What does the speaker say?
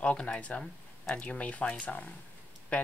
Organism, and you may find some.